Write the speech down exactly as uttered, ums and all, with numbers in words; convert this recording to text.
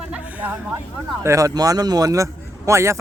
ได้หอดหมอนมันมวนเนาะห้อยอย่า